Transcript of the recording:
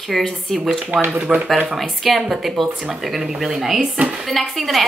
Curious to see which one would work better for my skin, but they both seem like they're gonna be really nice. The next thing that I